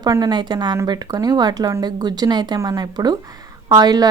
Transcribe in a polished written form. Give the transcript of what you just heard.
పండునైతే నానబెట్టుకొని వాటిలో ఉండే గుజ్జునైతే మనం ఇప్పుడు ఆయిల్లో.